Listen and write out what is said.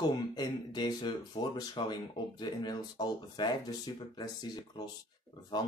Welkom in deze voorbeschouwing op de inmiddels al vijfde Superprestige Cross van